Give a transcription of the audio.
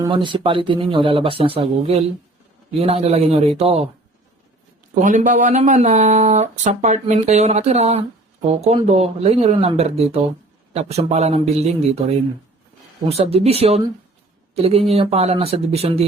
Municipality ninyo, lalabas yan sa Google. Yun ang ilalagay nyo rito. Kung halimbawa naman na sa apartment kayo nakatira o condo, lagay nyo rin number dito. Tapos yung pangalan ng building dito rin. Kung subdivision, ilagay nyo yung pangalan ng subdivision dito.